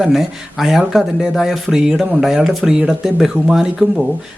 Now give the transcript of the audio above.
തന്നെ അയാൾക്ക് അതിന്റേതായ ഫ്രീഡമുണ്ട്. അയാളുടെ ഫ്രീഡത്തെ ബഹുമാനിക്കുമ്പോൾ